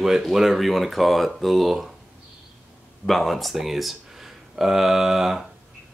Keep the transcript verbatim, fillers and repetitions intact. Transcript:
Whatever you want to call it, the little balance thingies. Uh,